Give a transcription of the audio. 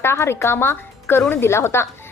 हा रिकामा करून दिला होता.